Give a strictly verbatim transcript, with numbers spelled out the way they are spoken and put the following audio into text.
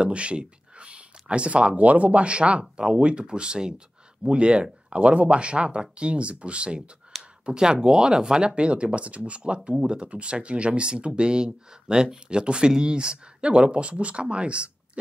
No shape. Aí você fala, agora eu vou baixar para oito por cento. Mulher, agora eu vou baixar para quinze por cento. Porque agora vale a pena, eu tenho bastante musculatura, tá tudo certinho, já me sinto bem, né? Já tô feliz. E agora eu posso buscar mais.